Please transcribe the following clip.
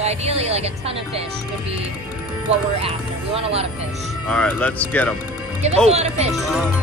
Ideally, a ton of fish would be what we're after. We want a lot of fish. All right, let's get them. Give us a lot of fish.